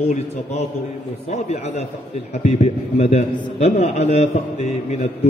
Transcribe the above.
لتباطؤ مصاب على فقد الحبيب أحمد، فما على فقده من الدنيا.